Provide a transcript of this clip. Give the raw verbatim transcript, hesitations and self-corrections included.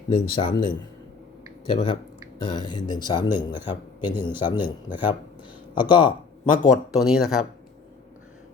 หนึ่งสามหนึ่ง ใช่ไหมครับอ่าหนึ่งสามหนึ่งนะครับ เป็นหนึ่งสามหนึ่งนะครับ แล้วก็มากดตัวนี้นะครับ